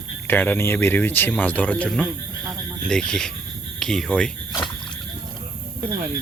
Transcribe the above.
ট্যাঁড়া নিয়ে বেরিয়েছি মাছ ধরার জন্য, দেখি কি হয়।